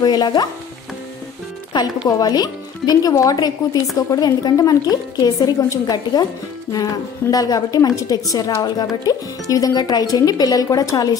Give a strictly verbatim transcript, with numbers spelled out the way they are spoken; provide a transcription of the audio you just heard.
పోయేలాగా కలుపుకోవాలి. దీనికి వాటర్ ఎక్కువ తీసుకోకూడదు, ఎందుకంటే మనకి కేసరి కొంచెం గట్టిగా ఉండాలి కాబట్టి, మంచి టెక్స్చర్ రావాలి కాబట్టి ఈ విధంగా ట్రై చేయండి. పిల్లలు కూడా చాలా